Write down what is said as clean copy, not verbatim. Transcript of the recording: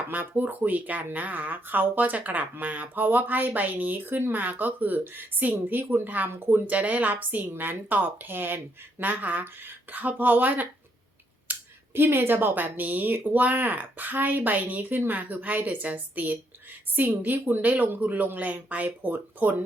มาพูดคุยกันนะคะ เขาก็จะกลับมา เพราะว่าไพ่ใบนี้ขึ้นมาก็คือสิ่งที่คุณทำคุณจะได้รับสิ่งนั้นตอบแทนนะคะเพราะว่า พี่เมย์จะบอกแบบนี้ว่าไพ่ใบนี้ขึ้นมาคือไพ่ The Justice สิ่งที่คุณได้ลงทุนลงแรงไปผล